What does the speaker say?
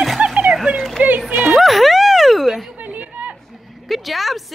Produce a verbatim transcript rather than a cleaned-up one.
Look at her put her face in. Woohoo! Can you believe it? Good job,